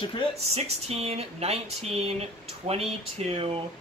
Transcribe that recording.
16, 19, 22,